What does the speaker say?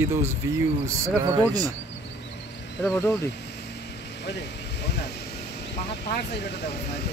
Those views, guys. এটা photo উঠি না, এটা ফটো উঠি। পাহাড় সাইডটা দেখো।